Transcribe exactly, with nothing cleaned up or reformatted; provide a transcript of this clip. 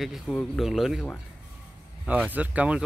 Cái, cái khu đường lớn các bạn. Rồi, rất cảm ơn.